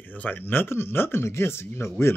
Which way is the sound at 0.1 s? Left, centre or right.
Left.